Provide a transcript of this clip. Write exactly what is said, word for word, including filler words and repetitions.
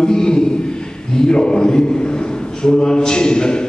Bambini di Iroli sono al centro.